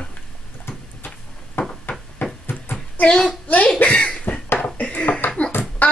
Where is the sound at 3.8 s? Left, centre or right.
Left.